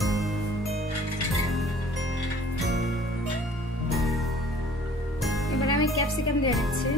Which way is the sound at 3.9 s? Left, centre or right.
Centre.